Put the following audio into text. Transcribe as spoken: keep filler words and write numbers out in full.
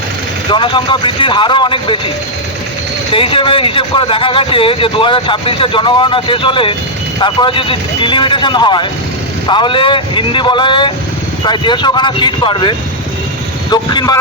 জনসংখ্যা বৃদ্ধির হারও অনেক বেশি। সেই হিসেবে হিসেব করে দেখা গেছে যে দু হাজার ছাব্বিশের জনগণনা শেষ হলে তারপরে যদি ডিলিমিটেশন হয়, তাহলে হিন্দি বলয়ে প্রায় দেড়শোখানা সিট বাড়বে। দক্ষিণ ভারত।